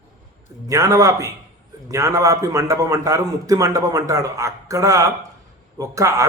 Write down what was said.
జ్ఞానవాపి మండపం అంటారు, ముక్తి మండపం అంటాడు. అక్కడ ఒక్క